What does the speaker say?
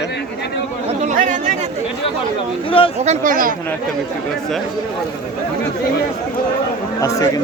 এখানে একটা বিক্রি করছে আজকে।